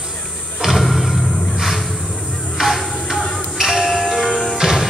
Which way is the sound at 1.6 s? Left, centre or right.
Centre.